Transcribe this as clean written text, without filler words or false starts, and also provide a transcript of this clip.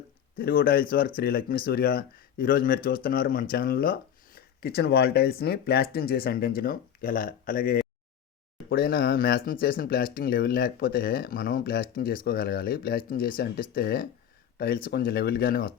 Telugu tiles work Shri Lakshmi Surya. ఈరోజు మీరు చూస్తున్నారు మన ఛానల్లో కిచెన్ వాల్ టైల్స్ని ప్లాస్టింగ్ చేసి అంటించడం ఎలా. అలాగే ఎప్పుడైనా మ్యాసన్ చేసిన ప్లాస్టింగ్ లెవెల్ లేకపోతే మనం ప్లాస్టింగ్ చేసుకోగలగాలి. ప్లాస్టింగ్ చేసి అంటిస్తే టైల్స్ కొంచెం లెవెల్గానే వస్తాయి.